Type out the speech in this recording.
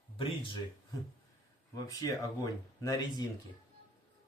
Бриджи. Вообще огонь. На резинке.